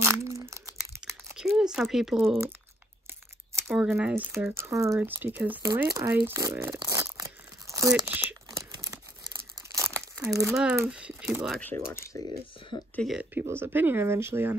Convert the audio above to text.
Curious how people organize their cards, because the way I do it, which I would love if people actually watch these to get people's opinion eventually on